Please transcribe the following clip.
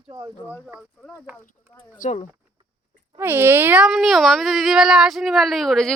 চলো। এইরকম নিয়ম, আমি তো দিদিবেলা আসিনি, ভালোই করেছি।